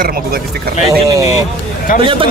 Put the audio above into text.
Mau gue ganti stiker. Legend ini. Ternyata.